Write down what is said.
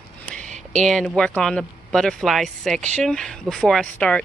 and work on the butterfly section before I start.